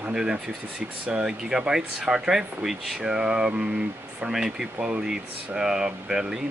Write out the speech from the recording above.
256 gigabytes hard drive, which for many people it's barely.